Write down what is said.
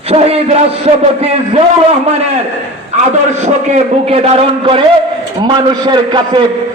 শহীদ রাষ্ট্রপতি জিয়াউর রহমানের আদর্শকে বুকে ধারণ করে মানুষের কাছে।